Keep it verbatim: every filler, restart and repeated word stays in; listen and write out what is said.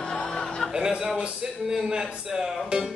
And as I was sitting in that cell,